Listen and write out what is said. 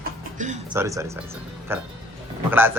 Sorry sorry sorry sorry. करा पकडा.